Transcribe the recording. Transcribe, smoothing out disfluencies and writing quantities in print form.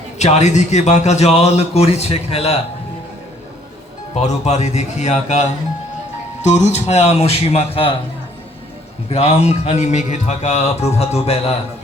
চারিদিকে বাঁকা জল করিছে খেলা, পরপারে দেখি আঁকা তরু ছায়া মসি মাখা, গ্রামখানি মেঘে ঢাকা প্রভাত বেলা।